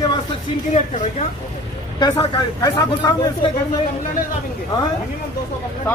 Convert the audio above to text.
वास्ते scene create करो क्या? कैसा कैसा घुसाऊंगे इसके घर में? हाँ?